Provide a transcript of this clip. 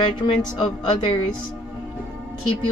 Judgments of others keep you.